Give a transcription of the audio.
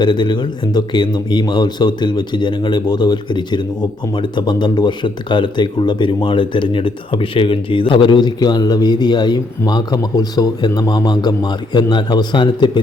കരുതലുകൾ എന്തൊക്കെയെന്നും ഈ മഹോത്സവത്തിൽ വെച്ച് ജനങ്ങളെ ബോധവൽക്കരിച്ചിരുന്നു. ഒപ്പം അടുത്ത 12 വർഷക്കാലത്തേക്കുള്ള പെരുമാളെ തെരഞ്ഞെടുത്ത് അഭിഷേകം ചെയ്ത് അവരോധിക്കുവാനുള്ള വേദിയായും മാഘമഹോത്സവം എന്ന മാമാങ്കം മാറി. എന്നാൽ അവസാനത്തെ